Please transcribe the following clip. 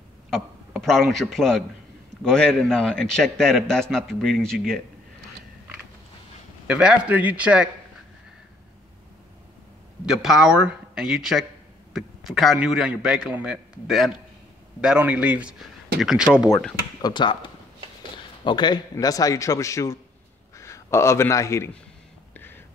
a problem with your plug. Go ahead and check that if that's not the readings you get. If after you check the power and you check for continuity on your bake element, then that only leaves your control board up top. Okay, and that's how you troubleshoot an oven not heating.